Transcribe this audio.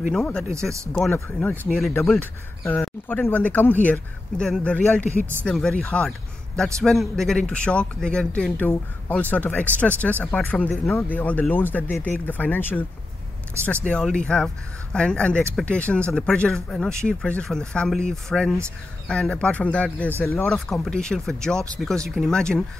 We know that it's just gone up, it's nearly doubled. Important when they come here, then the reality hits them very hard. That's when they get into shock, they get into all sort of extra stress, apart from all the loans that they take, the financial stress they already have, and the expectations and the pressure, sheer pressure from the family, friends. And apart from that, there's a lot of competition for jobs, because you can imagine.